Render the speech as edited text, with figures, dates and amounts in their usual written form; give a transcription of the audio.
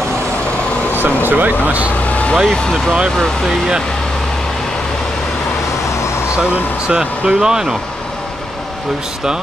728, nice wave from the driver of the Solent Blue Line or Blue Star.